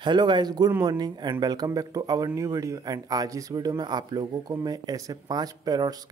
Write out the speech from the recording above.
Hello guys, good morning and welcome back to our new video. And आज इस video में आप लोगों को मैं ऐसे 5 पैरोट्स।